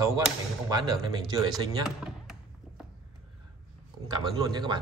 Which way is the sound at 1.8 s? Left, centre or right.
Centre.